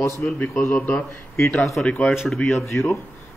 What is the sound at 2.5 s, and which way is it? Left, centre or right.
Speech, left.